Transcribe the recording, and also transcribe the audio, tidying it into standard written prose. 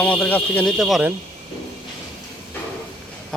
আমাদের কাছ থেকে নিতে পারেন।